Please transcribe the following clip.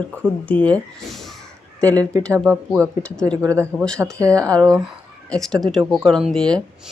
খুদ দিয়ে তেলের পিঠা বা পুয়া পিঠা তৈরি করে দেখাবো, সাথে আরও এক্সট্রা দুটো উপকরণ দিয়ে।